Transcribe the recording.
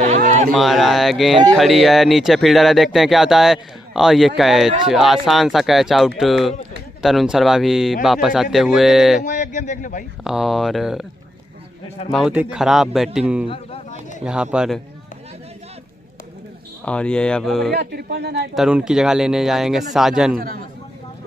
मारा है, गेंद खड़ी है, नीचे फील्डर है, देखते हैं क्या आता है। और ये कैच, आसान सा कैच आउट। तरुण शर्मा भी वापस आते हुए और बहुत ही ख़राब बैटिंग यहाँ पर। और ये अब तरुण की जगह लेने जाएंगे साजन।